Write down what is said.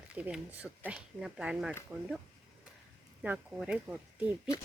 ಬರ್ತೀವಿ ಅನಿಸುತ್ತೆ. ಇನ್ನು ಪ್ಲ್ಯಾನ್ ಮಾಡಿಕೊಂಡು 4:30ಗೆ ಹೊರಡ್ತೀವಿ.